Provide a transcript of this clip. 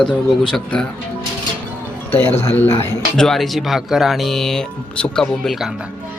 तुम्ही बघू शकता, तयार झालेला आहे. ज्वारीची भाकर आणि सुक्का बोंबील कांदा.